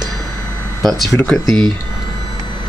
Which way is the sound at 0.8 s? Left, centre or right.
Centre.